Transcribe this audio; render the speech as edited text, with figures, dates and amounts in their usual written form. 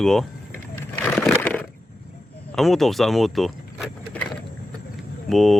이거 아무것도 없어, 아무것도. 뭐.